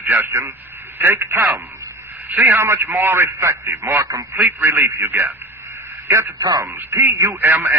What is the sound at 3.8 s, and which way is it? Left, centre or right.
Speech, right.